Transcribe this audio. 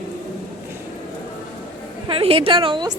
আর এটার অবস্থা।